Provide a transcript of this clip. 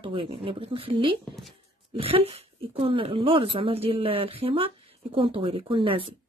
طويل، يعني بغيت نخلي الخلف يكون اللور زعما ديال الخمار يكون طويل، يكون نازل.